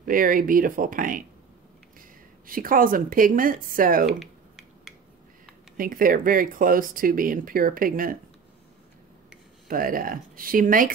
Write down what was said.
Very beautiful paint. She calls them pigments, so I think they're very close to being pure pigment. But she makes